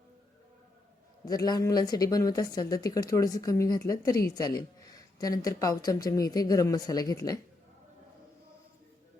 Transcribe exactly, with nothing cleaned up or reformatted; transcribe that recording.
जर लहान मुलांसाठी बनवत असाल तर तिखट थोडंसं कमी घातलं तरीही चालेल. त्यानंतर पाव चमचा मी इथे गरम मसाला घेतला आहे.